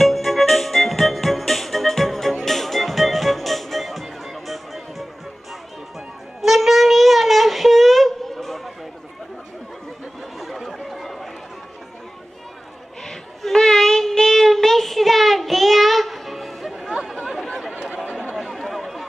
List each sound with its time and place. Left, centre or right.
0.0 s music: centre
6.4 s a sound: centre
10.4 s chatter: centre
13.0 s child singing: centre
17.5 s chatter: centre